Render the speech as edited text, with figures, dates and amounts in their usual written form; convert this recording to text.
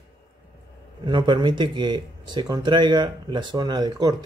No permite que se contraiga la zona del corte.